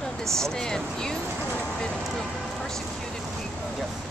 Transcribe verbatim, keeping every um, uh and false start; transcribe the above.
Understand, you who have been a group of persecuted people. Yes.